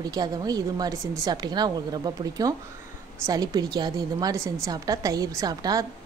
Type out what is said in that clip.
பிடிக்காதவங்க இது மாதிரி செஞ்சு சாப்பிட்டிங்கன்னா உங்களுக்கு ரொம்ப பிடிக்கும். சளி பிடிக்காது. இது மாதிரி செஞ்சு சாப்பிட்டா, தயிர் சாப்பிட்டா.